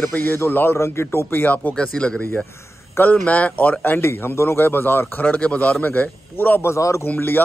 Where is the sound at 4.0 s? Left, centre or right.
Left.